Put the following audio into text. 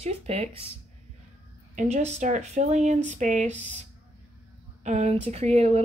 Toothpicks and just start filling in space to create a little.